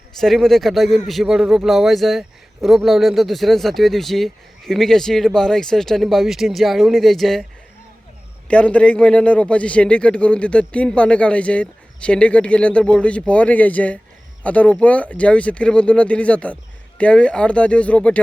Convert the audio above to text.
सरीमध्ये खड्डा घेऊन पिशवी पाडून रोप लावायचं आहे. रोप लावल्यानंतर दुसऱ्या आणि सातव्या दिवशी ह्युमिक ॲसिड 12-61 आणि 22 टीनची आळवणी द्यायची आहे. त्यानंतर एक महिन्यानं रोपाची शेंडी कट करून तिथं 3 पानं काढायची आहेत. शेंडी कट केल्यानंतर बोर्डोची फवारणी घ्यायची आहे. आता रोपं ज्यावेळी शेतकरी बंधूंना दिली जातात त्यावेळी 8-10 दिवस रोपं.